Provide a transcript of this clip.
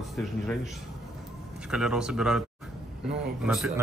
Ты же не женишься. Школяров собирают. Ну, на.